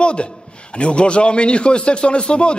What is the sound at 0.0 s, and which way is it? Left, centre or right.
A man's voice, left.